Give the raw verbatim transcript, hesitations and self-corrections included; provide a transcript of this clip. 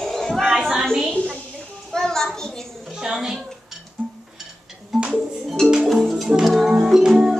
Eyes on me. We're lucky, Missus Show me.